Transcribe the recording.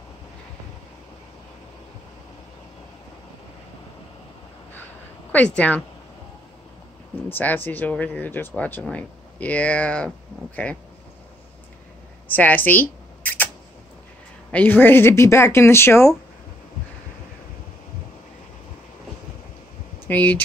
Quay's down. And Sassy's over here just watching like, yeah, okay. Sassy, are you ready to be back in the show? Are you